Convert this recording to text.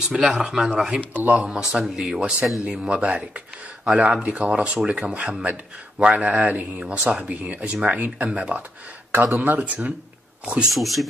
Bismillahirrahmanirrahim. Allahumma salli və səllim və barik alə abdika və rasulika Muhammed və alə alihi və sahbihi ecmain. Əmmə ba'd. Qadınlar üçün xüsusi.